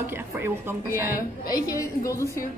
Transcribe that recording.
Ik je echt voor eeuwig dankbaar zijn. Ja, weet je, Golden Syrup.